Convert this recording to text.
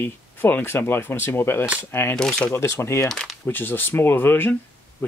Follow links down below if you want to see more about this. And also I've got this one here, which is a smaller version, which